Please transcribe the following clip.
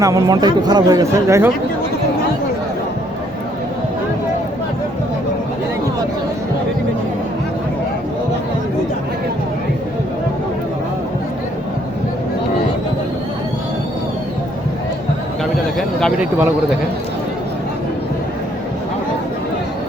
আমার মনটা একটু খারাপ হয়ে গেছে। যাই হোক, গাবিটা দেখেন, গাবিটা একটু ভালো করে দেখেন।